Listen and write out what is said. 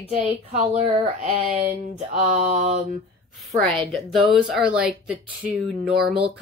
Daycolor and Fred. Those are like the two normal